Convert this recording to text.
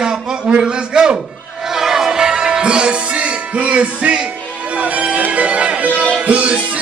Y'all fuck with it. Let's go. Hood shit. Hood shit. Hood shit.